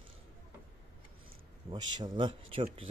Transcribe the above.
Maşallah çok güzel.